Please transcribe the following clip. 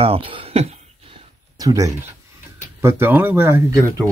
About 2 days. But the only way I could get it to